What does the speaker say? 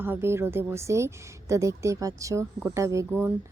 হবে রোদে বসেই। তো দেখতেই পাচ্ছ গোটা বেগুন।